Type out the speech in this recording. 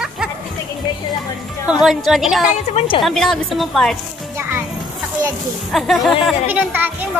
At least nag-enjoy sila Bonchon. Bonchon. Ikaw, tayo sa Bonchon. Ang pinaka gusto mo part? Diyan, sa Kuya Jim. Yung pinuntahan ko yung